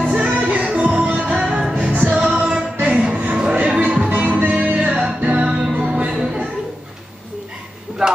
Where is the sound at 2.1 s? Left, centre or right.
Centre.